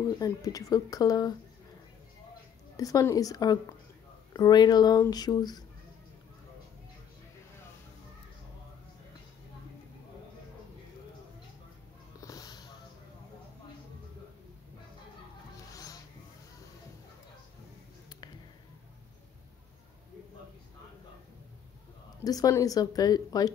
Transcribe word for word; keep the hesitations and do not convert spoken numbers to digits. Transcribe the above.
And beautiful color. This one is a red long shoes. This one is a very white.